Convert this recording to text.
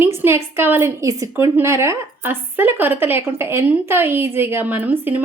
Evening snacks కావాలని ఇసుక్కుంటున్నారా? అస్సలు కొరత లేకుండా ఎంతో ఈజీగా మనం సినిమా.